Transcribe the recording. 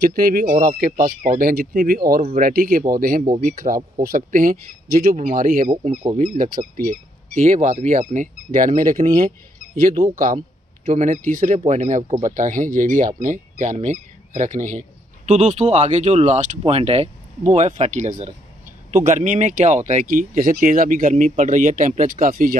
जितने भी और आपके पास पौधे हैं, जितनी भी और वैरायटी के पौधे हैं, वो भी ख़राब हो सकते हैं। ये जो बीमारी है वो उनको भी लग सकती है। ये बात भी आपने ध्यान में रखनी है। ये दो काम जो मैंने तीसरे पॉइंट में आपको बताए हैं, ये भी आपने ध्यान में रखने हैं। तो दोस्तों आगे जो लास्ट पॉइंट है वो है फर्टिलाइज़र। तो गर्मी में क्या होता है कि जैसे तेज़ अभी गर्मी पड़ रही है, टेम्परेचर काफ़ी।